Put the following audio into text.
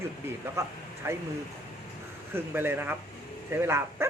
หยุดบีบแล้วก็ใช้มือ คลึงไปเลยนะครับ ใช้เวลาแป๊บ